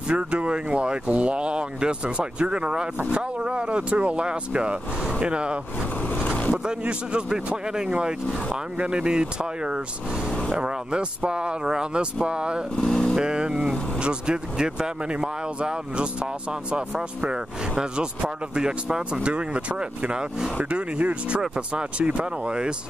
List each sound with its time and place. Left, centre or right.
0.1 s speech: right
6.0 s vehicle: left
6.9 s speech: right
8.7 s speech: right
12.7 s speech: centre
13.2 s speech: right
17.7 s speech: right
19.1 s speech: right
20.1 s speech: centre
20.7 s speech: right